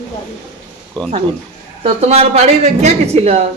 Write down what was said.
কোন কোন? তো তোমার বাড়ির কে কে ছিল?